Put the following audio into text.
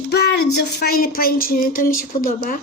Bardzo fajne pajęczyny, to mi się podoba.